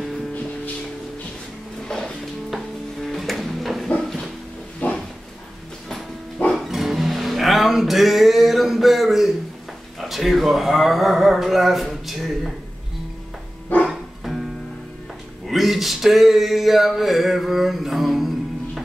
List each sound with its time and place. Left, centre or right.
1.9 s music: centre
4.8 s dog: left
6.5 s music: centre
9.9 s a sound: centre
13.8 s music: centre
15.4 s a sound: centre